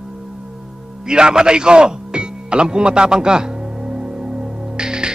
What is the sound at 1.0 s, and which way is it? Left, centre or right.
Music, centre.